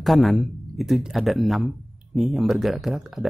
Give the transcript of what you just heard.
kanan itu ada 6 nih yang bergerak-gerak, ada.